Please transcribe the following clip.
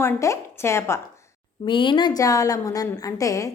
అంటే చేప, మీనజాలమునన్ అంటే.